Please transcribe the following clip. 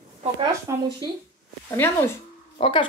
Pokaż mamusi. Damianuś, pokaż.